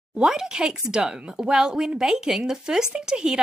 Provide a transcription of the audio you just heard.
Why do cakes dome? Well, when baking, the first thing to heat